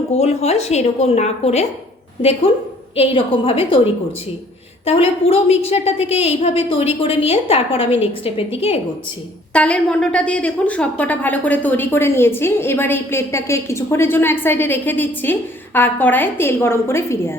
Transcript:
গোল হয় সেই রকম না করে দেখুন এই রকমভাবে তৈরি করছি। তাহলে পুরো মিক্সারটা থেকে এইভাবে তৈরি করে নিয়ে তারপর আমি নেক্সট স্টেপের দিকে এগোচ্ছি। তালের মণ্ডটা দিয়ে দেখুন সবকটা ভালো করে তৈরি করে নিয়েছি। এবার এই প্লেটটাকে কিছুক্ষণের জন্য এক সাইডে রেখে দিচ্ছি আর কড়াইয়ে তেল গরম করে ফিরে আসছি।